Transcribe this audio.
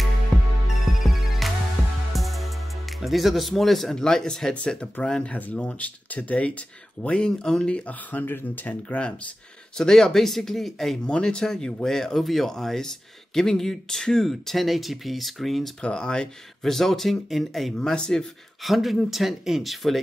Now, these are the smallest and lightest headset the brand has launched to date, weighing only 110 grams. So they are basically a monitor you wear over your eyes, giving you two 1080p screens per eye, resulting in a massive 110-inch Full